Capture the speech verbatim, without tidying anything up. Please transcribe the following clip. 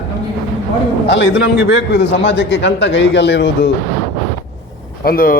ಅಲ್ಲ, ಇದು ನಮಗೆ ಬೇಕು. ಇದು ಸಮಾಜಕ್ಕೆ ಕಂಟಕ ಹೀಗೆಲ್ಲ ಇರುವುದು ಒಂದು.